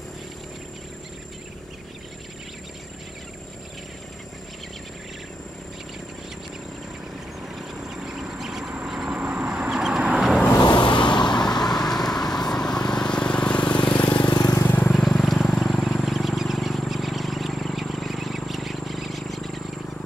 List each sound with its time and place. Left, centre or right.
7.5 s vehicle: centre
10.6 s vehicle: left
11.5 s vehicle: left
11.8 s vehicle: centre
14.2 s vehicle: left
14.6 s vehicle: left
14.9 s vehicle: centre